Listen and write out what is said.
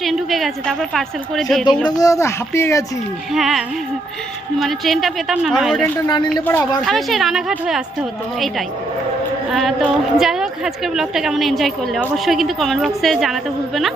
Train ঢুকে গেছে, তারপর পার্সেল করে দিয়ে দিল। দৌড়াতে দৌড়াতে হাঁপিয়ে গেছি। হ্যাঁ, মানে ট্রেনটা পেতাম না, নইলে আর ওই ট্রেনটা না নিলে পরে আবার আবার সেই রানাঘাট হয়ে আসতে হতো, এইটাই। তো যাই হোক, আজকের ব্লগটা কেমন এনজয় করলে অবশ্যই কিন্তু কমেন্ট বক্সে জানাতে ভুলবে না।